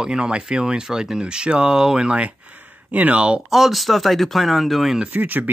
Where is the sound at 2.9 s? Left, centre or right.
Right.